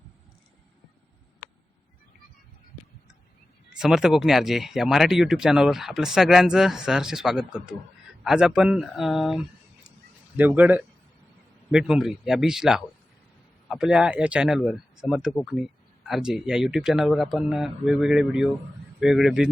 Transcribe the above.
समर्थ Konkani RJ या Marathi YouTube चॅनलवर आपलं सगळ्यांचं सहर्ष स्वागत करतो. आज आपण देवगड मिठमुंबरी या बीचला आहोत. आपल्या या चॅनलवर, समर्थ कोकणी आरजे या यूट्यूब चॅनलवर आपण वेगवेगळे व्हिडिओ, वेगवेगळे बिझनेस.